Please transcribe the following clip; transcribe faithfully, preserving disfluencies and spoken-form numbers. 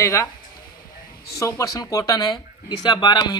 सौ percent cotton है, इसे आप बारह महीने।